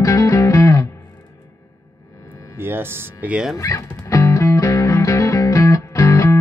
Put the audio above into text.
Yes, again.